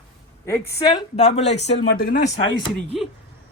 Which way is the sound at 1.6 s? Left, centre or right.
Left.